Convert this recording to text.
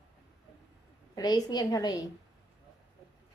លីស្ងៀមឆាលី។